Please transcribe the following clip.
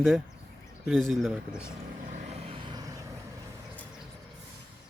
De Brezilya arkadaşlar.